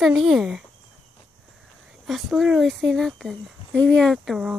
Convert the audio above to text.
Nothing here. I literally see nothing. Maybe I have the wrong.